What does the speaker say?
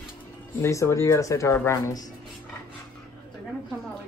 Lisa, what do you got to say to our brownies? They're gonna come out.